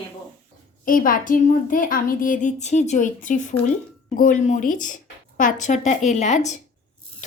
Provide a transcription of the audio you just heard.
এই বাটির মধ্যে আমি দিয়ে দিচ্ছি জৈত্রী ফুল, গোলমরিচ, 5-6টা এলাচ।